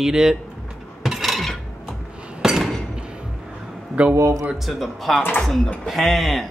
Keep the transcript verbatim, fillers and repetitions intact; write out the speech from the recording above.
Need it. Go over to the pots and the pan.